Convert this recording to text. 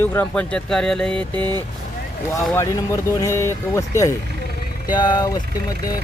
ग्रामपंचायत कार्यालय येथे वाडी नंबर 2 हे एक वस्ती आहे. त्या वस्तीमध्ये.